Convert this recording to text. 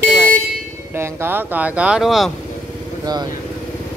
Đèn có, còi có đúng không? Rồi.